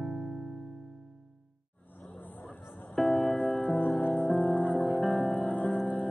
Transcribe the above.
(no speech)